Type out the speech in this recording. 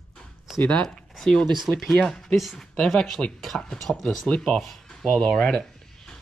See that? See all this lip here? They've actually cut the top of this lip off while they were at it.